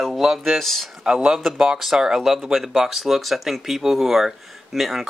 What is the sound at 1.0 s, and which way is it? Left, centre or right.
Speech, centre.